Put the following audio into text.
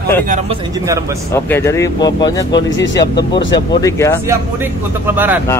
Oli nggak rembes, engine nggak rembes. Oke, jadi pokoknya kondisi siap tempur, siap mudik ya. Siap mudik untuk Lebaran. Nah,